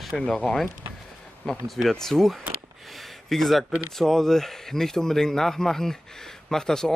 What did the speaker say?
Schön da rein. Machen es wieder zu. Wie gesagt, bitte zu Hause nicht unbedingt nachmachen. Macht das.